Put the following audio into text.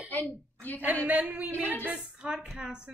And you And then we made this podcast.